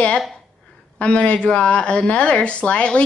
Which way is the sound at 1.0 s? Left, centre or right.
Left.